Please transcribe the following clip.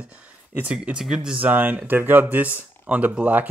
It's a good design. They've got this on the black.